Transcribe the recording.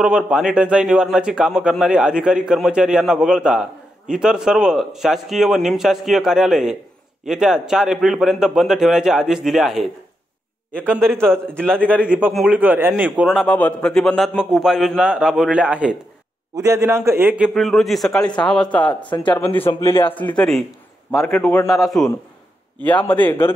बरोबर पाणी टंचाई निवारणाची कामं करणारे अधिकारी कर्मचारी यांना वगळता इतर सर्व शासकीय व निमशासकीय कार्यालये येत्या 4 एप्रिलपर्यंत बंद ठेवण्याचे आदेश दिले आहेत. एकंदरीतच जिल्हाधिकारी दीपक मुगळीकर यांनी कोरोनाबाबत प्रतिबंधात्मक उपाययोजना राबवलेल्या आहेत. उद्या दिनांक 1 एप्रिल रोजी सकाळी 6 वाजता संचारबंदी संपलेली असली तरी मार्केट उघडणार असून यामध्ये गर्दी.